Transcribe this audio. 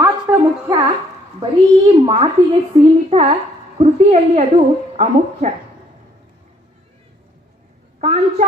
ಮಾತ್ರ ಮುಖ್ಯ, ಬರೀ ಮಾತಿಗೆ ಸೀಮಿತ, ಕೃತಿಯಲ್ಲಿ ಅದು ಅಮುಖ್ಯ. ಕಾಂಚ.